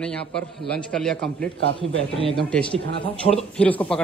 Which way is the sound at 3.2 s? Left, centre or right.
Centre.